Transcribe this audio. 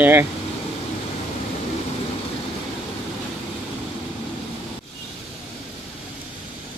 There.